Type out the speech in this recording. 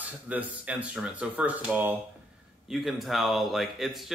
This instrument. So first of all, you can tell like it's